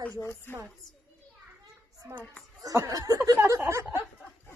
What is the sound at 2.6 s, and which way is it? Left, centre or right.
Speech, right.